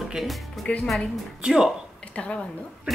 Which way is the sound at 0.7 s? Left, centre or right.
Left.